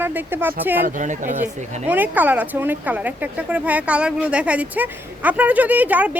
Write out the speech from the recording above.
দেখতে পাচ্ছেন, অনেক কালার আছে, অনেক কালার। একটা একটা করে ভাইয়া কালারগুলো দেখা দিচ্ছে। আপনারা যদি যার।